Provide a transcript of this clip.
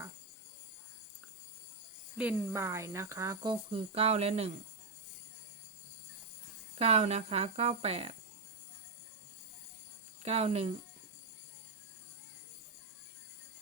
เด่นบ่ายนะคะก็คือ9และ1 9นะคะ98 91